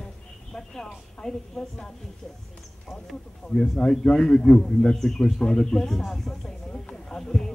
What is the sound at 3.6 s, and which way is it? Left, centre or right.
A man's voice, centre.